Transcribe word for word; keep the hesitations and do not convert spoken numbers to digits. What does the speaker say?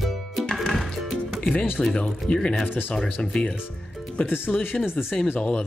Eventually though, you're gonna have to solder some vias. But the solution is the same as all other.